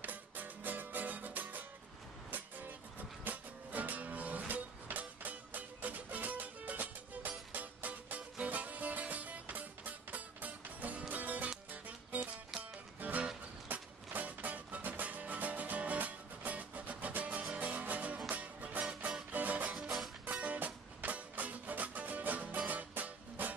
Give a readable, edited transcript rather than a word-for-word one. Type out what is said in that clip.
(no speech)